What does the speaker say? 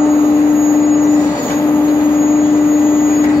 (no speech)